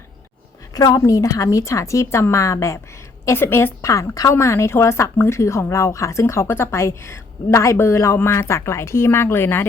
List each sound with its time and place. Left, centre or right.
0.9 s speech: left